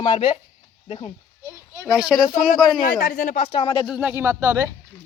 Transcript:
মারবে। দেখুন। গাইস, সেটা সুম করে নিয়ে যাও। তার জন্য পাঁচটা আমাদের দুজনাকি মারতে হবে।